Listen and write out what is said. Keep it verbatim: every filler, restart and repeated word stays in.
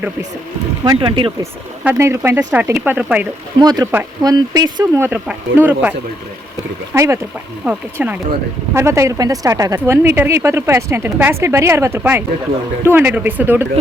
Rupees, one twenty rupees. ಹದಿನೈದು ರೂಪಾಯಿಂದ starting. ಇಪ್ಪತ್ತು ರೂಪಾಯಿ ಇದು, ಮೂವತ್ತು ರೂಪಾಯಿ ಒಂದು ಪೀಸು, ಮೂವತ್ತು ರೂಪಾಯಿ, ನೂರು ರೂಪಾಯಿ. ಐವತ್ತು ರೂಪಾಯಿ. ಓಕೆ, ಚೆನ್ನಾಗಿದೆ. ಅರವತ್ತೈದು ರೂಪಾಯಿಂದ ಸ್ಟಾರ್ಟ್ ಆಗುತ್ತೆ. ಒಂದು ಮೀಟರ್ಗೆ ಇಪ್ಪತ್ತು ರೂಪಾಯಿ ಅಷ್ಟೇ ಅಂತ. ಬ್ಯಾಸ್ಕೆಟ್ ಬರೀ ಅರವತ್ತು ರೂಪಾಯಿ. Two hundred rupees ದೊಡ್ಡ.